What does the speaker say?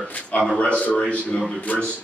On the restoration of the Grist.